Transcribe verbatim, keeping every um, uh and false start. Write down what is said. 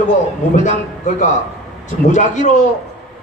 그리고 무배당, 그러니까 무작위로.